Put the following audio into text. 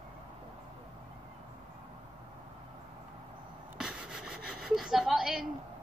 الزبائن.